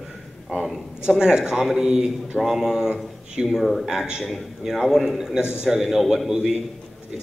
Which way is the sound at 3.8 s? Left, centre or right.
Centre.